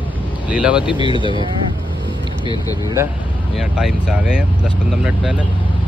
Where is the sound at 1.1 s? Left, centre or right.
Centre.